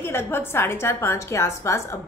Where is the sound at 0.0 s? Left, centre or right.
Left.